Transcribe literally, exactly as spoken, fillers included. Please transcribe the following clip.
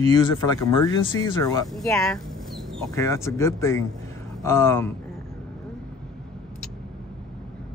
You use it for like emergencies or what? Yeah. Okay, that's a good thing. Um,